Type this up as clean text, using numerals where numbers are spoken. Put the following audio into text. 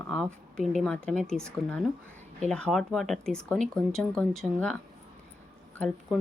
Half పిండి మాత్రమే తీసుకున్నాను. ఇలా హాట్ వాటర్ తీసుకొని కొంచెం కొంచెంగా కలుపుకుంటూ.